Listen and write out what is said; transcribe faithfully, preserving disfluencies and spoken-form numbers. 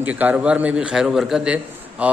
उनके कारोबार में भी खैर बरकत दे। और।